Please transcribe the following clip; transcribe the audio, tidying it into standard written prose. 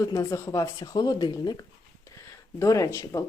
Тут у нас заховався холодильник. До речі, балкон.